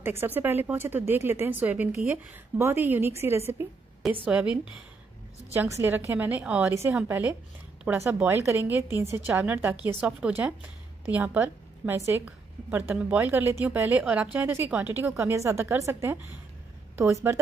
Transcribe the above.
तक सबसे पहले पहुंचे। तो देख लेते हैं सोयाबीन की ये बहुत ही यूनिक सी रेसिपी। इस सोयाबीन चंक्स ले रखे हैं मैंने और इसे हम पहले थोड़ा सा बॉईल करेंगे 3 से 4 मिनट ताकि ये सॉफ्ट हो जाए। तो यहाँ पर मैं इसे एक बर्तन में बॉईल कर लेती हूँ पहले, और आप चाहें तो इसकी क्वांटिटी को कम या ज़्यादा कर सकते हैं। तो इस बर्तन